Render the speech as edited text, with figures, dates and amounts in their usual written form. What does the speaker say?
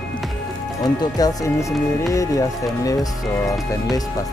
Untuk case ini sendiri dia stainless, so stainless pasti.